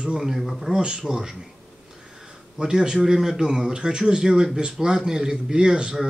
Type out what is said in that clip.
Безумный вопрос, сложный. Вот я все время думаю, вот хочу сделать бесплатный ликбез.